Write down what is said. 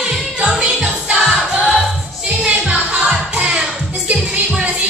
Don't need no Starbucks. She made my heart pound. Just give me when I see.